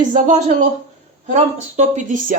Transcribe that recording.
Заважило грам 150.